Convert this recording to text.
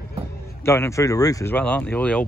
Going in through the roof as well, aren't they? All the old